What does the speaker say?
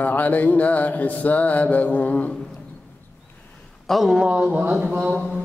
علينا حسابهم. الله أكبر.